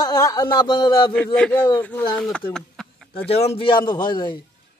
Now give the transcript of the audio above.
ना बनल अभी लड़का रहन तो जवन बियाह में भइल रही।